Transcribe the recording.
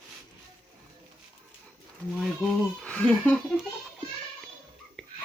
My go.